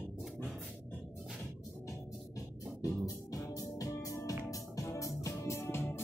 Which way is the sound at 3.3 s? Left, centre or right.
Left.